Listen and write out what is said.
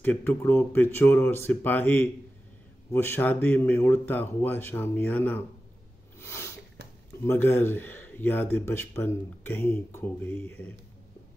के टुकड़ों पे चोर और सिपाही, वो शादी में उड़ता हुआ शामियाना। मगर याद बचपन कहीं खो गई है।